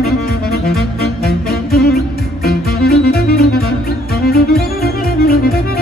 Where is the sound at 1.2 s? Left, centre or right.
Left.